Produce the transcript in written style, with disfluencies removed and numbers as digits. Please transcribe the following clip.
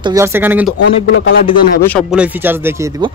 তো ভিউয়ার্স, এখানে কিন্তু অনেকগুলো কালার ডিজাইন হবে, সবগুলোই ফিচার্স দেখিয়ে দিব।